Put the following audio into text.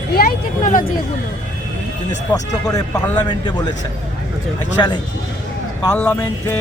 AI technology এগুলো। তিনি স্পষ্ট করে পার্লামেন্টে বলেছেন, চ্যালেঞ্জ, পার্লামেন্টে।